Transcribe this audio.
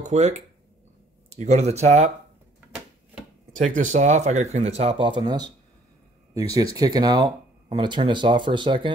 Quick, you go to the top, take this off. I got to clean the top off on this. You can see it's kicking out. I'm going to turn this off for a second.